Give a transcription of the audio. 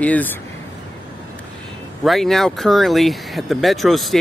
Is right now currently at the metro station.